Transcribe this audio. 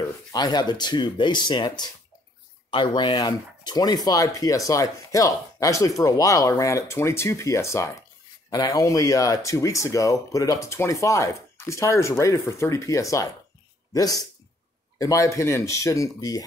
I had the tube they sent. I ran 25 PSI. Hell, actually for a while I ran at 22 PSI. And I only 2 weeks ago put it up to 25. These tires are rated for 30 PSI. This, in my opinion, shouldn't be